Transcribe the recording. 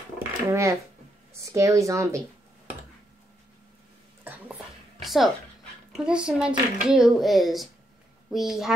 And we have Scary Zombie. So, what this is meant to do is we have